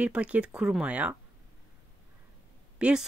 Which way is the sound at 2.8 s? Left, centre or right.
Centre.